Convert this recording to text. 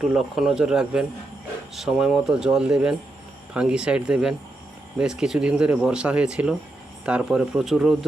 একটু লক্ষ্য নজর রাখবেন, সময় মতো জল দেবেন, ফাঙ্গিসাইড দেবেন। বেশ কিছুদিন ধরে বর্ষা হয়েছিল, তারপরে প্রচুর রৌদ্র।